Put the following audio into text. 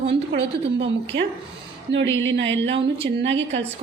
ಹೊಂದ್ಕೊಳ್ಳೋದು ತುಂಬ ಮುಖ್ಯ. ನೋಡಿ, ಇಲ್ಲಿ ನಾ ಎಲ್ಲವನ್ನು ಚೆನ್ನಾಗಿ.